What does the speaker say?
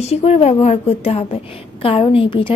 বেশি করে ব্যবহার করতে হবে, কারণ এই পিঠা।